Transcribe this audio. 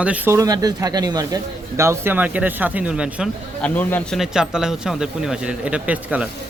আমাদের showroom address Dhaka new market, Gausia মার্কেটের সাথে নূর ম্যানশন, আর নূর ম্যানশনের চারতলায় হচ্ছে আমাদের পূর্ণিমা শাড়ি। এটা পেস্ট কালার।